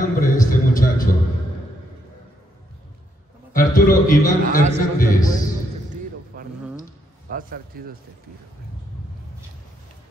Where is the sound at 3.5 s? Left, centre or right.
Left.